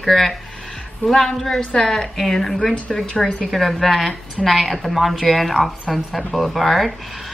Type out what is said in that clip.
Secret loungewear set, and I'm going to the Victoria's Secret event tonight at the Mondrian off Sunset Boulevard.